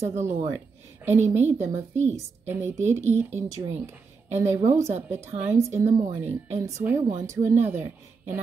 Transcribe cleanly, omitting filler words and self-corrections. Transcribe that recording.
Of the Lord. And he made them a feast, and they did eat and drink. And they rose up betimes in the morning, and sware one to another, and